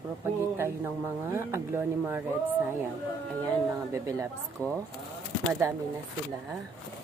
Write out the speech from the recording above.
Propagate tayo ng mga Aglaonema Red Siam. Ayan mga bebe loves ko. Madami na sila.